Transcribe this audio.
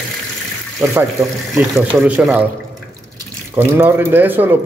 Perfecto, listo, solucionado. Con un O-ring de eso lo